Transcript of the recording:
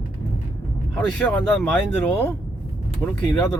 하루 쉬어간다는 마인드로 그렇게 일하도록.